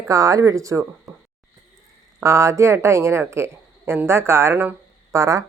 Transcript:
കാല് പിടിച്ചു. ആദ്യമായിട്ടാ ഇങ്ങനെയൊക്കെ. എന്താ കാരണം പറ.